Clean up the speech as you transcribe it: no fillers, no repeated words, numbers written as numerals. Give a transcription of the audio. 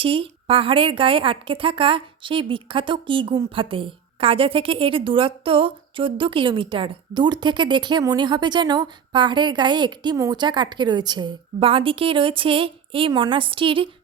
পাহাড়ের গায়ে আটকে থাকা সেই বিখ্যাত কি গুম্ফাতে। কাজা থেকে এর দূরত্ব 14 কিলোমিটার। দূর থেকে দেখলে মনে হবে যেন পাহাড়ের গায়ে একটি মৌচাক আটকে রয়েছে। বাঁদিকেই রয়েছে এই মনাস্ট্রির।